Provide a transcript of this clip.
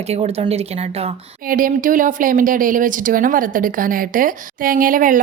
ഇളക്കി കൊടുത്തോണ്ടിരിക്കണം കേട്ടോ. Medium to law ഫ്ലെയിമിന്റെ ഇടയിൽ വെച്ചിട്ട് വേണം വറുത്തെടുക്കാനായിട്ട്. തേങ്ങയിലെ വെള്ളം.